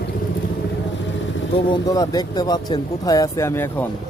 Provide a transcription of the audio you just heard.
তো বন্ধুরা দেখতে পাচ্ছেন কোথায় আছি আমি এখন।